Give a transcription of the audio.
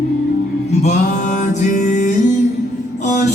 বাজে।